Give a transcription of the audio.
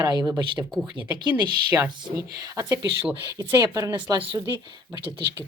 Вибачте, в кухні, такі нещасні. А це пішло. І це я перенесла сюди, бачите, трішки.